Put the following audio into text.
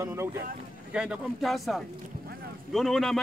Anoona kuti tikaenda kwaMutasa ndonoona.